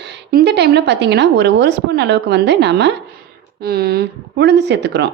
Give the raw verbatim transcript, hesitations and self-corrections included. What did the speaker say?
இந்த டைமில் பார்த்திங்கன்னா ஒரு ஒரு ஸ்பூன் அளவுக்கு வந்து நாம் உளுந்து சேர்த்துக்கிறோம்.